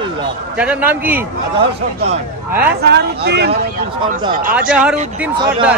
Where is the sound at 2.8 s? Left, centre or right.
Right.